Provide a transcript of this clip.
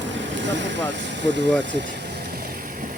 Це по 20. По 20.